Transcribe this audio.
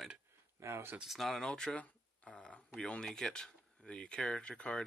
Now, since it's not an Ultra, we only get the character card.